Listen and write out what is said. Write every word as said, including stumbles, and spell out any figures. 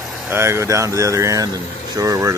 I go down to the other end and show her where to